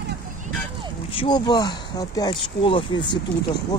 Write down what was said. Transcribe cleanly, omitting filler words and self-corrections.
Учеба опять в школах, в институтах. В